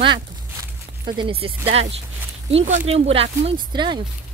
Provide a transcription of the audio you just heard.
Mato, fazer necessidade, e encontrei um buraco muito estranho.